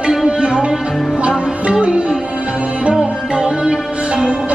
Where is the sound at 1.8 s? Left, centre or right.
Right.